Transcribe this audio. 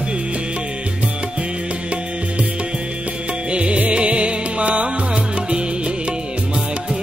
මගේ. ඒ මාමණ්ඩියේ මගේ.